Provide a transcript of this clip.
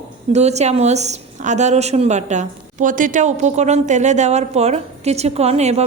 2 চামচ আদা রসুন বাটা। প্রতিটা উপকরণ তেলে দেওয়ার পর কিছুক্ষণ এভাবে।